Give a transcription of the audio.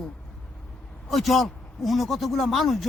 ওই চল, ওখানে কতগুলা মানুষ।